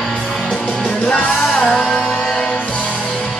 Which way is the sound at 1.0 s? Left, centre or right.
Centre.